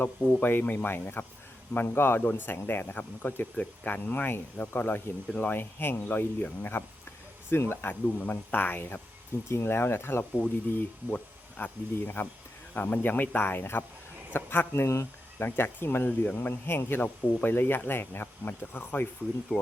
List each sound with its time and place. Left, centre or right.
0.2 s speech: right
0.6 s speech: left
15.4 s speech: left
16.0 s speech: left